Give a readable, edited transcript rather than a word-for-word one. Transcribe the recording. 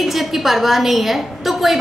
इज्जत की परवाह नहीं है तो कोई।